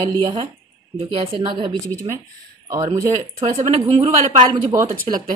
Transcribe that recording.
लिया है, जो कि ऐसे नग है बीच बीच में, और मुझे थोड़े से मैंने घुंघरू वाले पायल मुझे बहुत अच्छे लगते हैं।